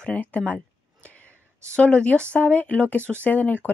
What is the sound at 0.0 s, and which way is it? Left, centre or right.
Speech, left.